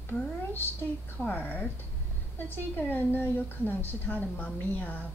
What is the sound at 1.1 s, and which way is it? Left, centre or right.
A woman's voice, left.